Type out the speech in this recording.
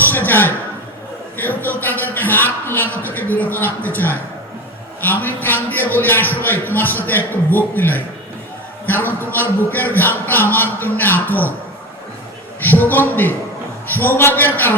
যায়, কেউ কেউ তাদেরকে হাত মেলানো থেকে বিরত রাখতে চায়। আমি টান দিয়ে বলি, আসো ভাই, তোমার সাথে একটু বুক মিলাই, কারণ তোমার বুকের ঘামটা আমার জন্য আতর, সুগন্ধি, সৌভাগ্যের কারণ।